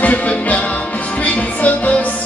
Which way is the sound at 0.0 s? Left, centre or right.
Left.